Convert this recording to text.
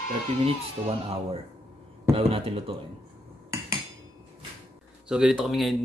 30 minutes to 1 hour bago natin lutuin. So ganito kami ngayon.